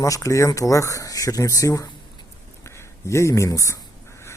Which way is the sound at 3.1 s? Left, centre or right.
Left.